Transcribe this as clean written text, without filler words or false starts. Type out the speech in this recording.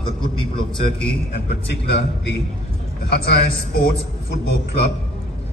The good people of Turkey, and particularly the Hatay Sports Football Club.